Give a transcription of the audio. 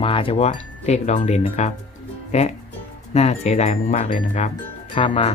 มาเฉพาะเลขรองเด่นนะครับ และ น่าเสียดายมากๆเลยนะครับ ถ้ามา